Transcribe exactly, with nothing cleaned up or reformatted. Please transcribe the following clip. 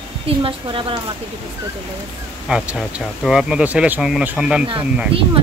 তিন মাস পরে আবার আমাকে ডিভোর্স করে চলে গেছে। আচ্ছা আচ্ছা, তো আপনাদের ছেলের সঙ্গে কোনো সন্তান নাই? তিন মাস।